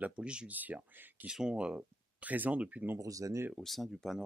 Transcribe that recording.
La police judiciaire, qui sont présents depuis de nombreuses années au sein du panorama.